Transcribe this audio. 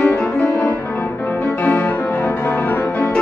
(no speech)